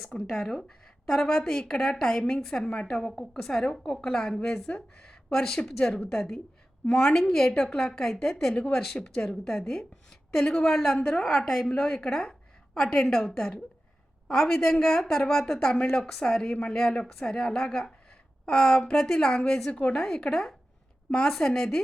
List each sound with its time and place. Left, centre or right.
0.1 s a woman's voice: centre
11.2 s a woman's voice: centre
11.7 s a woman's voice: centre